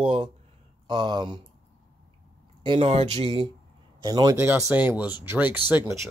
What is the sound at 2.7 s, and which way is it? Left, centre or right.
Speech, right.